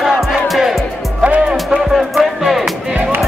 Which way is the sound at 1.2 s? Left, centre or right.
Right.